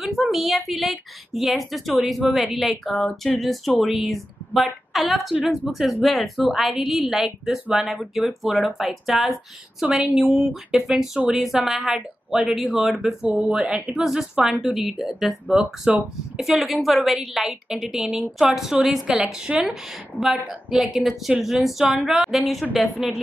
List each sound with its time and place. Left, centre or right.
0.3 s a woman's voice: centre
13.5 s speech: centre
14.0 s a woman's voice: centre